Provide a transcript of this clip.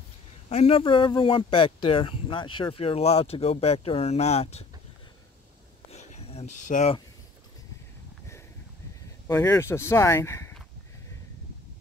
I never ever went back there. I'm not sure if you're allowed to go back there or not. And so, well, here's the sign.